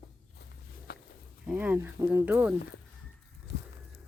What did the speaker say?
Ayan, hanggang doon.